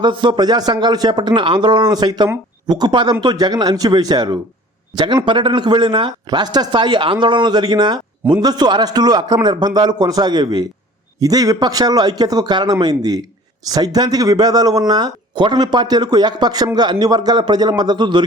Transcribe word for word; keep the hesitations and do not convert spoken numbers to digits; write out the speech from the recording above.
మద్దతుతో ప్రజా సంఘాలు చేపట్టిన ఆందోళనను సైతం ఉక్కుపాదంతో జగన్ అణిచివేశారు. జగన్ పర్యటనకు వెళ్లిన రాష్ట్ర స్థాయి ఆందోళనలు జరిగినా ముందస్తు అరెస్టులు, అక్రమ నిర్బంధాలు కొనసాగేవి. ఇదే విపక్షాల్లో ఐక్యతకు కారణమైంది. సైద్ధాంతిక విభేదాలు ఉన్న కూటమి పార్టీలకు ఏకపక్షంగా అన్ని వర్గాల ప్రజల మద్దతు దొరికింది.